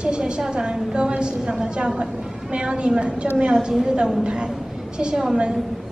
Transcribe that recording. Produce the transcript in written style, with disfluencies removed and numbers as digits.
谢谢校长与各位师长的教诲，没有你们就没有今日的舞台。谢谢我们。